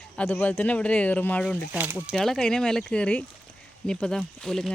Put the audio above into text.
അതുപോലെ തന്നെ ഇവിടെ ഒരു ഏറുമാടും ഉണ്ട് കേട്ടോ. കുട്ടികളൊക്കെ അതിനെ മേലെ കയറി. ഇനിയിപ്പോൾ ഇതാ.